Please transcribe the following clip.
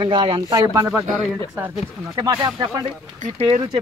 ఇంకా ఎంత ఇబ్బంది పడ్డారో ఏంటి ఒకసారి తెలుసుకుందాం. మా చెప్పండి, మీ పేరు.